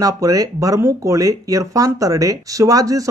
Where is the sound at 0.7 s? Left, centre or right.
Right.